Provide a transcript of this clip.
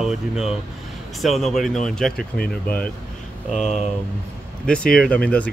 Would, you know, sell nobody no injector cleaner, but this here, I mean, does a